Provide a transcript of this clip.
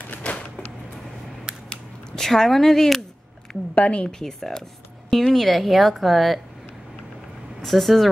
Try one of these bunny pieces. You need a haircut. So this is